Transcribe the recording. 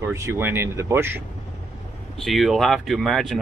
Or she went into the bush. So you'll have to imagine.